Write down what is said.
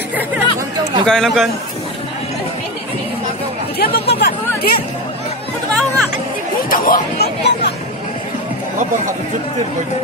Lamkai, lamkai.